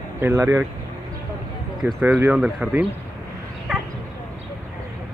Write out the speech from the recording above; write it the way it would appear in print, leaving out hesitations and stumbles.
El área que ustedes vieron del jardín.